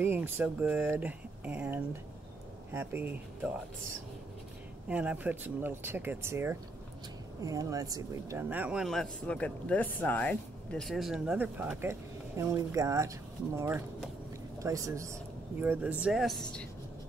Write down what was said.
Being so good and happy thoughts. And I put some little tickets here. And let's see, we've done that one. Let's look at this side. This is another pocket, and we've got more places. You're the zest.